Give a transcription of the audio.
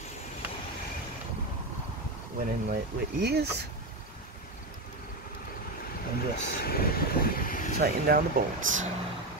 Went in with ease. And just tighten down the bolts.